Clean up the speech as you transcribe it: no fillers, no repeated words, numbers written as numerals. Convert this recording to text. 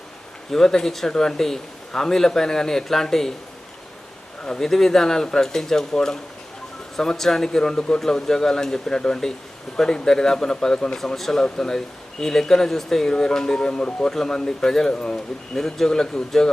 యువతకి ఇచ్చినటువంటి హామీలపైన కానీ ఎట్లాంటి విధి విధానాలు ప్రకటించకపోవడం, సంవత్సరానికి 2 కోట్ల ఉద్యోగాలు అని చెప్పినటువంటి ఇప్పటికి దరిదాపున 11 సంవత్సరాలు అవుతున్నది. ఈ లెక్కన చూస్తే 22-23 కోట్ల మంది ప్రజలు నిరుద్యోగులకి ఉద్యోగ.